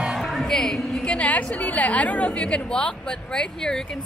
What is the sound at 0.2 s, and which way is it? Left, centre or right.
Music, centre.